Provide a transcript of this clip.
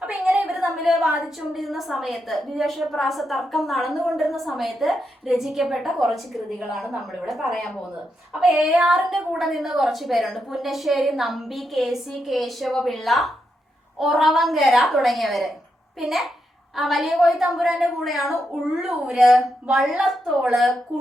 അപ്പൊ ഇങ്ങനെ ഇവർ തമ്മിൽ വാദിച്ചുകൊണ്ടിരുന്ന സമയത്ത്, ദ്വിദേശപ്രാസ തർക്കം നടന്നുകൊണ്ടിരുന്ന സമയത്ത് രചിക്കപ്പെട്ട കുറച്ച് കൃതികളാണ് നമ്മളിവിടെ പറയാൻ പോകുന്നത്. അപ്പൊ ARന്റെ കൂടെ നിന്ന് കുറച്ച് പേരുണ്ട്. Punnassery Nambi, KC Kesava Pillai, Oravankara തുടങ്ങിയവര്. പിന്നെ വലിയ കോയി തമ്പുരാന്റെ കൂടെയാണ് ഉള്ളൂര്, വള്ളത്തോള്,